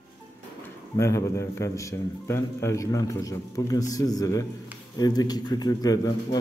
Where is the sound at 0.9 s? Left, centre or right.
Centre.